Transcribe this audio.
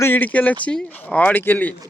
ఈడికెళ్ళి వచ్చి ఆడికెళ్ళి.